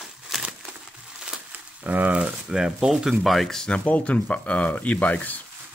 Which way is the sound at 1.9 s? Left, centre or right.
Right.